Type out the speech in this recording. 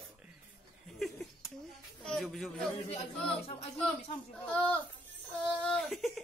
Biju, biju, biju.